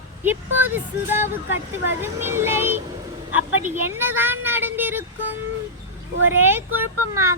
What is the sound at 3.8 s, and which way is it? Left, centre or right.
Speech, centre.